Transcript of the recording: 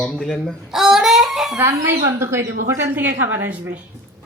কম দিলেন না? রান্নাই বন্ধ করে দেবো, হোটেল থেকে খাবার আসবে।